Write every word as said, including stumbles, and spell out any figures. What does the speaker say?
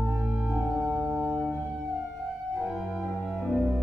(no speech)